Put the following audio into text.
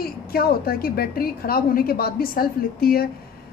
क्या होता है कि बैटरी ख़राब होने के बाद भी सेल्फ लेती है।